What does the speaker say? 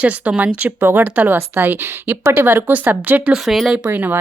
టీచర్స్తో మంచి పొగడ్తలు వస్తాయి. ఇప్పటి వరకు సబ్జెక్టులు ఫెయిల్ అయిపోయిన